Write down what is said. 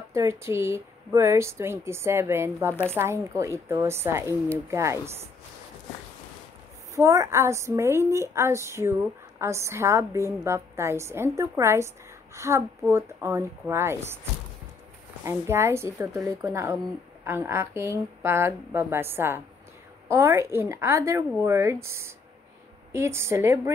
Chapter 3, verse 27. Babasahin ko ito sa inyo, guys. For as many as you as have been baptized into Christ have put on Christ. And guys, itutuloy ko na ang aking pagbabasa. Or in other words, it's celebrated.